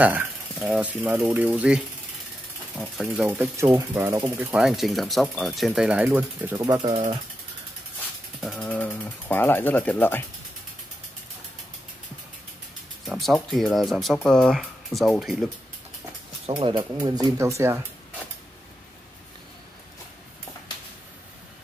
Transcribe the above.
Shimano Deore, phanh dầu Tektro, và nó có một cái khóa hành trình giảm sóc ở trên tay lái luôn để cho các bác khóa lại rất là tiện lợi. Giảm sóc thì là giảm sóc dầu thủy lực, sóc này là cũng nguyên zin theo xe.